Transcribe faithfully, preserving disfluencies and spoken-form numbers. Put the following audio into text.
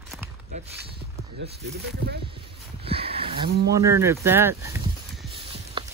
That's, is that Studebaker bed? I'm wondering if that.